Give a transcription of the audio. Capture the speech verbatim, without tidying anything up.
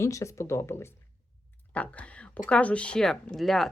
Інше сподобалось. Так, покажу ще для.